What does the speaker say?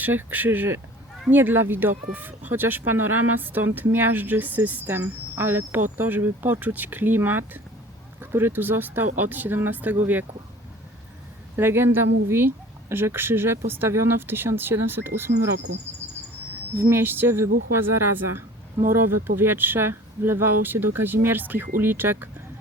Trzech Krzyży. Nie dla widoków, chociaż panorama stąd miażdży system, ale po to, żeby poczuć klimat, który tu został od XVII wieku. Legenda mówi, że krzyże postawiono w 1708 roku. W mieście wybuchła zaraza. Morowe powietrze wlewało się do kazimierskich uliczek.